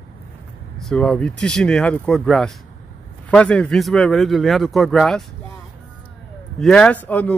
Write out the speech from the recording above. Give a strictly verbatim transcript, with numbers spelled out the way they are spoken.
So I'll be teaching them how to cut grass. First and Invincible, ready to learn how to cut grass? Yes. Yes or no?